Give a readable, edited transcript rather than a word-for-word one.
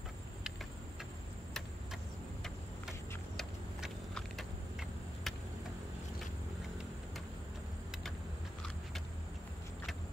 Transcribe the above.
(no speech)